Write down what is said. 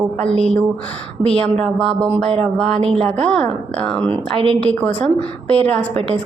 పల్లీలు, బియ్యం రవ్వ, బొంబాయి రవ్వ అని ఇలాగా ఐడెంటిటీ కోసం పేరు రాసి పెట్టేసి.